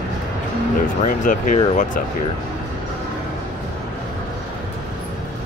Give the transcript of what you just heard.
There's rooms up here, or what's up here?